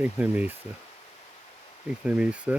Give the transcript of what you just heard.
Piękne miejsce. Piękne miejsce.